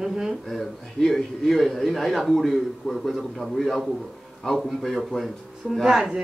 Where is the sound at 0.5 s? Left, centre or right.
Centre.